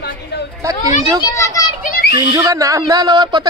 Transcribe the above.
किंजू, किंजू का नाम ना लो और पता।